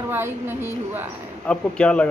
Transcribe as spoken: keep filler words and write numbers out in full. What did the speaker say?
कार्रवाई नहीं हुआ है। आपको क्या लगा?